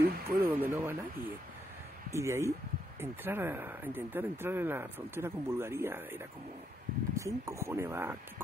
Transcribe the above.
Un pueblo donde no va nadie. Y de ahí intentar entrar en la frontera con Bulgaria era como, ¿quién cojones va?